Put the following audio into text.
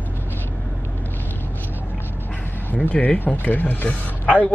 Okay. I